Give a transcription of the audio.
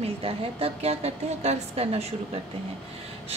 मिलता है तब क्या करते हैं, कर्स करना शुरू करते हैं।